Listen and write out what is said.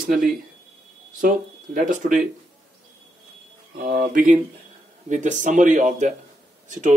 So let us today begin with the summary of the story.